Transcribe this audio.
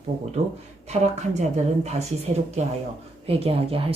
보고도 타락한 자들은 다시 새롭게 하여 회개하게 할.